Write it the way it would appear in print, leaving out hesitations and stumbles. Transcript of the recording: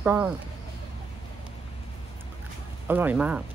ก็ อร่อยมาก